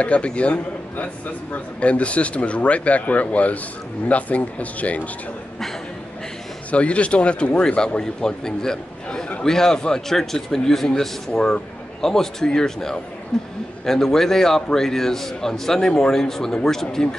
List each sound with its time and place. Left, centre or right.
0.0 s a man's voice: left
6.7 s a man's voice: left